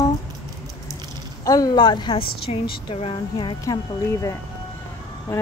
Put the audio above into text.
A lot has changed around here. I can't believe it. When